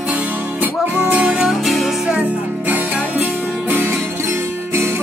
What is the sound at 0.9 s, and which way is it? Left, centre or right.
Music, right.